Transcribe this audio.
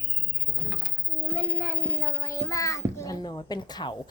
นี่มันนันน้อยมากเลย อันน้อยเป็นเขา